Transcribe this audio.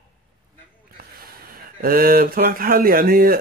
بطبيعة الحال يعني.